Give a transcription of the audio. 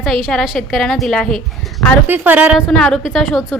इशारा शेतकऱ्यांना दिला आहे. आरोपी फरार असून आरोपीचा शोध सुरू.